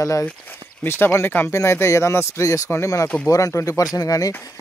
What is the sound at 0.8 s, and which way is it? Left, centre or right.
Speech, left.